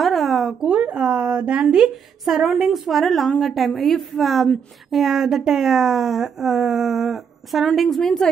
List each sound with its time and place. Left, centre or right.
0.0 s a sound: centre
0.7 s speech: right
2.2 s a woman's voice: centre